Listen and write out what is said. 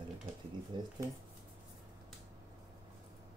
El plastiquito este.